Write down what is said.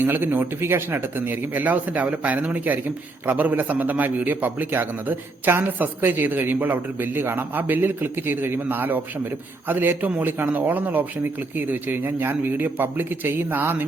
നിങ്ങൾക്ക് നോട്ടിഫിക്കേഷൻ ആയിട്ട് എത്തുന്നതായിരിക്കും. എല്ലാ ദിവസവും രാവിലെ 11 മണിക്കായിരിക്കും റബ്ബർ വില സംബന്ധമായ വീഡിയോ പബ്ലിക് ആകുന്നത്. ചാനൽ സബ്സ്ക്രൈബ് ചെയ്ത് കഴിയുമ്പോൾ അവിടെ ഒരു ബെല്ല് കാണാം. ആ ബെല്ലിൽ ക്ലിക്ക് ചെയ്ത് കഴിയുമ്പോൾ 4 ഓപ്ഷൻ വരും. അതിൽ ഏറ്റവും മുകളിൽ കാണുന്ന ഓൾ എന്നുള്ള ഓപ്ഷനിൽ ക്ലിക്ക് ചെയ്ത് വെച്ച് കഴിഞ്ഞാൽ ഞാൻ വീഡിയോ പബ്ലിക് ചെയ്യുന്ന ആ